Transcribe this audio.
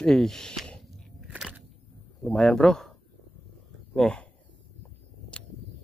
Ih, lumayan bro. Nih.